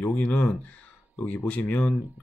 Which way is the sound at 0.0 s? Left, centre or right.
Left.